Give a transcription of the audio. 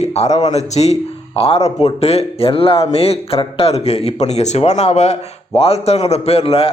அரவணைச்சி ஆற போட்டு எல்லாமே கரெக்டாக இருக்குது. இப்போ நீங்கள் சிவனாவை வாழ்த்துங்கிற பேரில்.